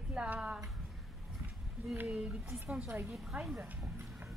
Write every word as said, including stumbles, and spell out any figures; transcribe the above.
La... Des, des petits stands sur la Gay Pride.